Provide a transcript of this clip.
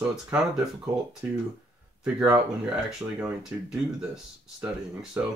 So it's kind of difficult to figure out when you're actually going to do this studying. So